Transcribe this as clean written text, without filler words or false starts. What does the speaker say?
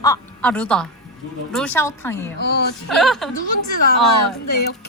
아, 루다. 루샤오탕이에요. 어, 누군지는 알아요. 근데 이렇게.